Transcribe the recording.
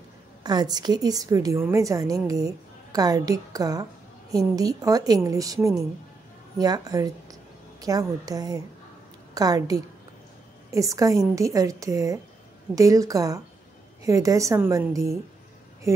आज के इस वीडियो में जानेंगे कार्डिक का हिंदी और इंग्लिश मीनिंग या अर्थ क्या होता है। कार्डिक, इसका हिंदी अर्थ है दिल का, हृदय संबंधी।